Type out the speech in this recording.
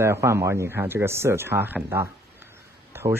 在换毛，你看这个色差很大，头。